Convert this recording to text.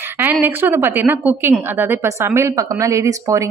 And next வந்து பார்த்தீங்கன்னா cooking, அதாவது இப்போ சமையல் பக்கம்லாம் லேடிஸ் போகிறீங்க.